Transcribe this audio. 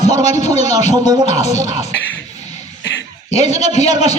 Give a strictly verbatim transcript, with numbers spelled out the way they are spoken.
ঘর বাড়ি পড়ে যাওয়ার সম্ভাবনা আছে। এই জন্য বিয়ার বাসি।